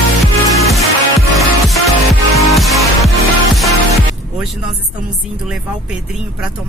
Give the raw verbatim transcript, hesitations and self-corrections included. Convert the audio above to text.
Hoje nós estamos indo levar o Pedrinho para tomar